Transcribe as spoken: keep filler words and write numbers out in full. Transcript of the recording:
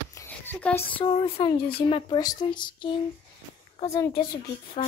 So guys, sorry if I'm using my Preston skin, because I'm just a big fan.